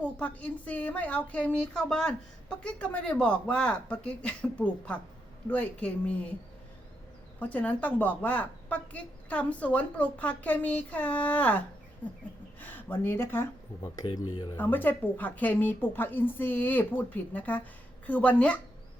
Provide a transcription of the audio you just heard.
ปลูกผักอินทรีย์ไม่เอาเคมีเข้าบ้านป้ากิ๊กก็ไม่ได้บอกว่าป้ากิ๊ก ปลูกผักด้วยเคมี เพราะฉะนั้นต้องบอกว่าป้ากิ๊กทำสวนปลูกผักเคมีค่ะ วันนี้นะคะ ปลูกผักเคมีอะไร เอาไม่ใช่ปลูกผักเคมีปลูกผักอินทรีย์พูดผิดนะคะ คือวันเนี้ย